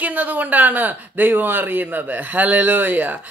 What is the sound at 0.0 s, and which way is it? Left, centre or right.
Speech, right.